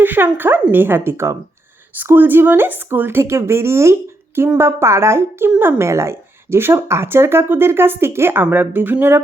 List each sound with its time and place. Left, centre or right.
0.0 s speech: right
2.0 s a woman's voice: right